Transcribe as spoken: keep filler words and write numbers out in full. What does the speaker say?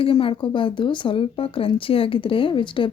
ಹೀಗೆ ಮಾಡ್ಕೋಬಾರ್ದು, ಸ್ವಲ್ಪ ಕ್ರಂಚಿ ಆಗಿದ್ರೆ ವೆಜಿಟೇಬಲ್.